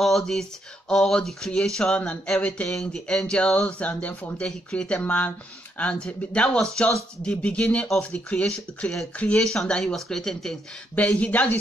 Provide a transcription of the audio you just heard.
All the creation and everything, the angels, and then from there he created man. And that was just the beginning of the creation that he was creating things. But that is